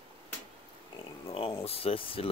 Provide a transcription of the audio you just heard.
No sé si.